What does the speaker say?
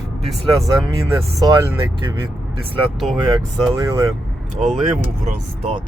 Після заміни сальників і після того, як залили оливу в роздатку.